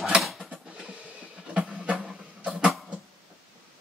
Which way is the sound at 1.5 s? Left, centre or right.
Right.